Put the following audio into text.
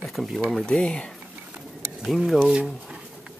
That can be one more day. Bingo.